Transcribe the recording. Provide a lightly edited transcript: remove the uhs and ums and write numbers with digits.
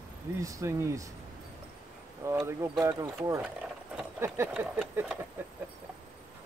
These thingies, they go back and forth.